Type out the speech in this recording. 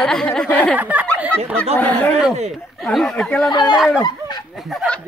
Los dos negro. Es que la de negro.